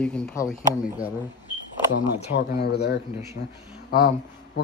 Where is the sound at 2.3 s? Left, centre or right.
Left.